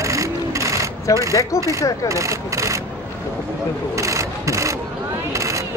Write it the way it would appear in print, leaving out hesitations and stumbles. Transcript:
자, 우리 네코피스 할게요. 네코피스.